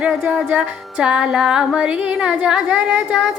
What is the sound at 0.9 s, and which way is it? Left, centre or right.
Music, centre.